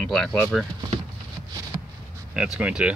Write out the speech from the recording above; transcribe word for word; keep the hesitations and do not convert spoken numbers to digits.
Black lever. That's going to